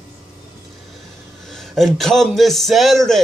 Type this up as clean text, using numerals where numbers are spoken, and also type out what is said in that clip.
And come this Saturday,